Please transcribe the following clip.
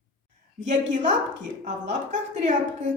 В які лапки, а в лапках тряпки.